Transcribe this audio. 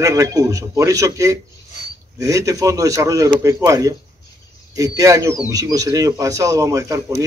Recursos. Por eso que desde este Fondo de Desarrollo Agropecuario, este año, como hicimos el año pasado, vamos a estar poniendo